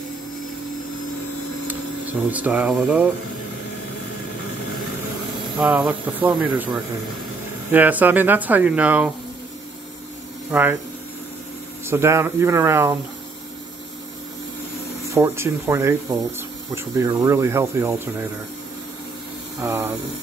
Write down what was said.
So let's dial it up. Ah, look, the flow meter's working. Yeah, so I mean, that's how you know, right? So down even around 14.8 volts, which will be a really healthy alternator.